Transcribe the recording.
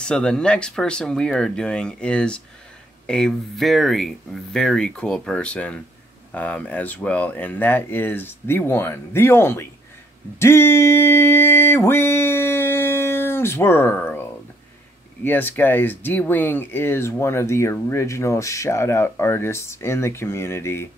So the next person we are doing is a very, very cool person as well, and that is the one, the only, DWings World. Yes, guys, D-Wing is one of the original shout-out artists in the community.